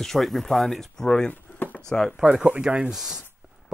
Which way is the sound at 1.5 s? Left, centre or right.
Left.